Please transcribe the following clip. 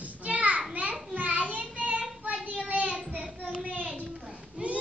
Що, не знаєте, як поділити суничку?